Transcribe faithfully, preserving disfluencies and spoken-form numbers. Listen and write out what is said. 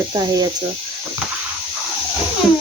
आहे याचं.